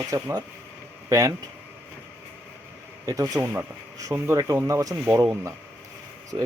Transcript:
হচ্ছে আপনার প্যান্ট, এটা হচ্ছে ওড়নাটা, সুন্দর একটা ওড়না পাচ্ছেন, বড় ওড়না। সো।